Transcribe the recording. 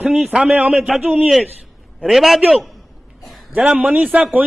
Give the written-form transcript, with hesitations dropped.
ની સામે અમે ઝઝૂમીએ. રેવા દો જરા. મનીષા કોઈ.